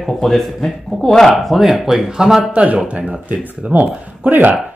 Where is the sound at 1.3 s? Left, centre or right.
Centre.